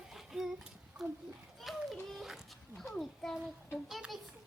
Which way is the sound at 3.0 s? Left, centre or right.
Centre.